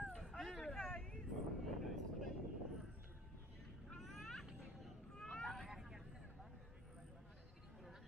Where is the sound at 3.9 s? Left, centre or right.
Centre.